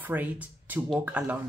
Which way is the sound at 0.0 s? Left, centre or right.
Right.